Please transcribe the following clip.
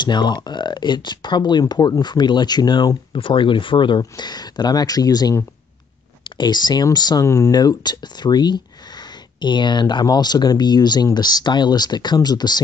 Now, it's probably important for me to let you know before I go any further that I'm actually using a Samsung Note 3, and I'm also going to be using the stylus that comes with the